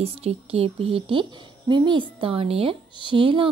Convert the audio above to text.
දිස්ත්‍රික්කයේ පිහිටි මෙම ස්ථානය ශ්‍රී.